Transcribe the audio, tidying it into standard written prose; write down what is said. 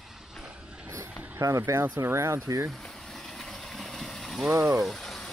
Kind of bouncing around here. Whoa.